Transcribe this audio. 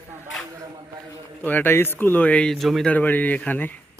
তো একটা স্কুলও এই জমিদার বাড়ির এখানে।